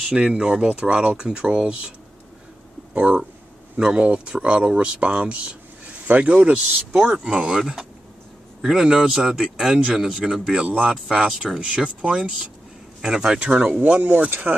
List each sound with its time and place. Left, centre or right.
0.1 s speech: centre
0.7 s speech: right
2.9 s speech: right
6.0 s speech: right
6.3 s speech: right
13.0 s speech: centre
13.6 s speech: right